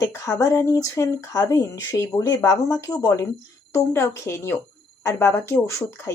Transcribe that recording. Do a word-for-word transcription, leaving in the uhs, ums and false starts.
খাবার আনিয়েছেন, খাবেন সেই বলে বাবা মাকেও বলেন তোমরাও খেয়ে নিও, আর বাবাকে ওষুধ খাই।